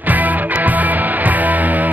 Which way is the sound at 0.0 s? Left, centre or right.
Right.